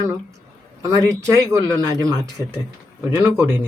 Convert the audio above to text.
আমার ইচ্ছাই করলো না যে মাছ খেতে, ওই জন্য করিনি।